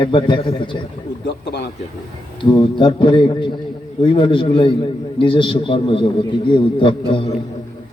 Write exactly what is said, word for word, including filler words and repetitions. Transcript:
একবার দেখাতে চাই। উদ্যোক্তা বানাতে হবে। তো তারপরে ওই মানুষগুলাই নিজস্ব কর্মজগতে গিয়ে উদ্যোক্তা হবে।